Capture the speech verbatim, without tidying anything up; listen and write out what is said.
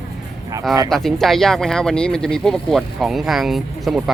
ครับ อ่าตัดสินใจยากไหมฮะวันนี้มันจะมีผู้ประกวดของทางสมุทรปรา